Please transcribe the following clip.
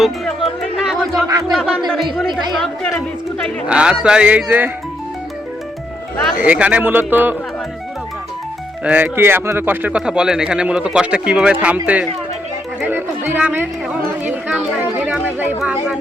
আচ্ছা, এই যে এখানে মূলত কি আপনাদের কষ্টের কথা বলেন, এখানে মূলত কষ্টটা কিভাবে থামতে? এখানে তো গ্রামে এখন ইনকাম নাই, গ্রামে যাই পাওয়া।